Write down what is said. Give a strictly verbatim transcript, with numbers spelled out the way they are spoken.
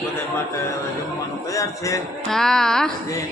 બધા માટે હવે જમવાનું તૈયાર છે. હા. જય.